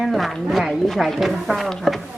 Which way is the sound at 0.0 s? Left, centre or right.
Centre.